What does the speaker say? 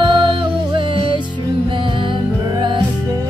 Always remember us.